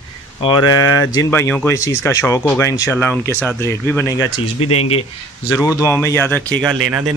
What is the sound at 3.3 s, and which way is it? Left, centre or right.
Speech, centre.